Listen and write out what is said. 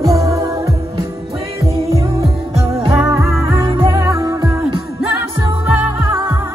With you, I never love so long.